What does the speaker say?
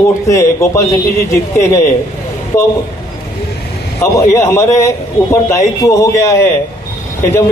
Vote से गोपाल शेट्टी जी जीत के गए। तो अब ये हमारे ऊपर दायित्व हो गया है कि जब।